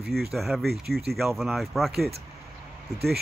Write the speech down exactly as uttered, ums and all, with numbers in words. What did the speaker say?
We've used a heavy duty galvanized bracket. The dish